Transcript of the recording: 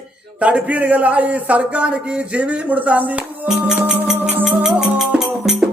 తడిపీరుగల ఈ సర్గానికి జీవి ముడుతాంది.